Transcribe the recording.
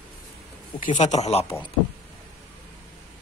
وكيف تروح la pompe.